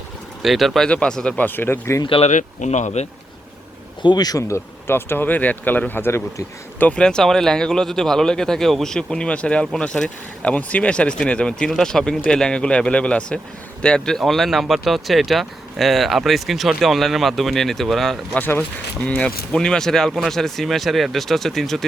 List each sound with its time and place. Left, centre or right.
0.4 s speech: centre
0.9 s speech: centre
1.4 s speech: left
4.0 s speech: left
6.8 s speech: centre
18.3 s speech: left
19.0 s speech: centre